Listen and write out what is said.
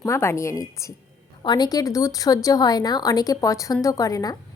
উপমা বানিয়ে নিচ্ছি। অনেকের দুধ সহ্য হয় না, অনেকে পছন্দ করে না।